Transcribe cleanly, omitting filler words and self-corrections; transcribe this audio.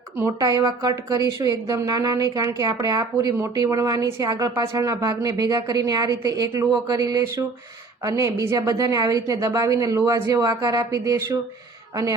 મોટા એવા કટ કરીશું, એકદમ નાના નહીં, કારણ કે આપણે આ પૂરી મોટી વણવાની છે. આગળ પાછળના ભાગને ભેગા કરીને આ રીતે એક લુવો કરી લેશું અને બીજા બધાને આવી રીતે દબાવીને લુવા જેવો આકાર આપી દેશું અને.